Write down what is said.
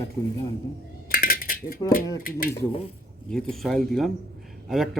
করে দিলাম একদম। এরপর আমি আর একটা জিনিস দেবো, যেহেতু সয়েল দিলাম, আর একটা।